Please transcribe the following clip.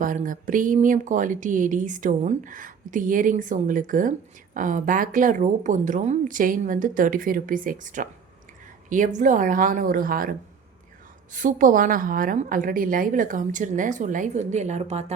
பாருங்கள், premium quality AD stone with earrings உங்களுக்கு. பேக்கில் ரோப் வந்துடும். செயின் வந்து 35 ருபீஸ் எக்ஸ்ட்ரா. எவ்வளோ அழகான ஒரு ஹாரம், சூப்பரான ஹாரம். ஆல்ரெடி லைவில் காமிச்சிருந்தேன். ஸோ லைவ் வந்து எல்லோரும் பார்த்தா.